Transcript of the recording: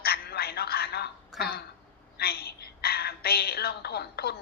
กันไว้เนาะค่ะเนาะ ค่ะ ให้ไปลงทุน